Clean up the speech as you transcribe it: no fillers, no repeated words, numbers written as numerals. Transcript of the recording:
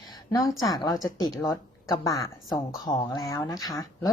นอกจากเราจะติดรถกระบะส่งของแล้วนะคะรถ